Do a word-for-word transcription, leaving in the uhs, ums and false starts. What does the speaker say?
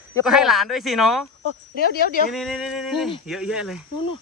ก็ให้หลานด้วยสิเนาะ เดี๋ยวเดี๋ยวเดี๋ยว นี่นี่นี่นี่นี่เยอะแยะเลย นู่น